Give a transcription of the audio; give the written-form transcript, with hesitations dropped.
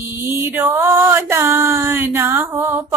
रोदन हो।